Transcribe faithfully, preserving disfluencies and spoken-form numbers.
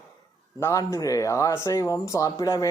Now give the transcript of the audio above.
நான்கு, அசைவம் சாப்பிட.